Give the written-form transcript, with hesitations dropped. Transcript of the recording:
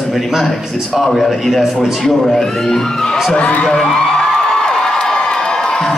Really matter because it's our reality, therefore it's your reality. So if we go.